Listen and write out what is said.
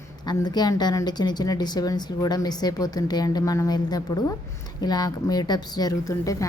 అందుకే అంటానండి, చిన్న చిన్న డిస్టర్బెన్స్లు కూడా మిస్ అయిపోతుంటాయండి మనం వెళ్ళినప్పుడు. ఇలా మీటప్స్ జరుగుతుంటే.